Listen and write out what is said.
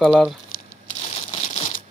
Colour.